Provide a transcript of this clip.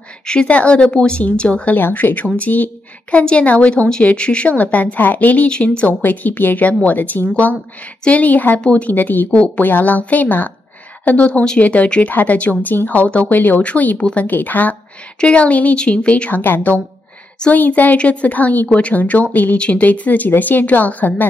实在饿得不行就喝凉水充饥。看见哪位同学吃剩了饭菜，李立群总会替别人抹得精光，嘴里还不停地嘀咕：“不要浪费嘛。”很多同学得知他的窘境后，都会留出一部分给他，这让李立群非常感动。所以在这次抗疫过程中，李立群对自己的现状很满。